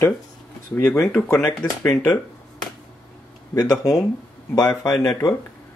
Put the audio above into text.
So we are going to connect this printer with the home Wi-Fi network.